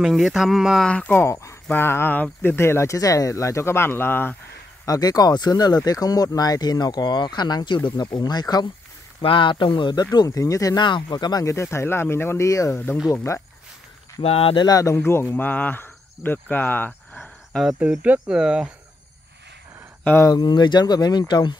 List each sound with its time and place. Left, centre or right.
0.0 s speech: centre
0.8 s speech: centre
1.1 s speech: left
1.7 s speech: left
4.8 s speech: left
9.2 s speech: left
10.8 s speech: left
11.4 s speech: left
14.7 s speech: left
15.0 s speech: left
17.5 s speech: centre
20.3 s speech: left